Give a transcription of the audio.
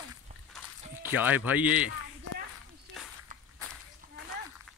क्या है भाई ये?